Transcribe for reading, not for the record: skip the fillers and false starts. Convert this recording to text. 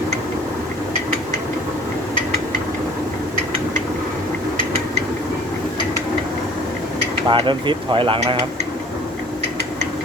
Paddle shift ถอยหลังนะครับ